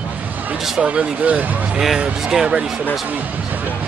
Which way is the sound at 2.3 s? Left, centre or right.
Centre.